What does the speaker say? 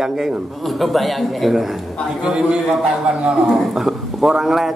Bayangke ngono. Bayangke. Dikirimi ke Taiwan ngono. Apa ora.